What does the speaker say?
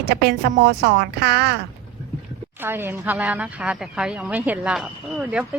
จะเป็นสโมสรค่ะ เราเห็นเขาแล้วนะคะ แต่เขายังไม่เห็นเราเดี๋ยวไป